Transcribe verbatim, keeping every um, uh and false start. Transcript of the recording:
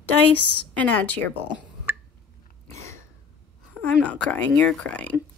Dice and add to your bowl. I'm not crying, you're crying.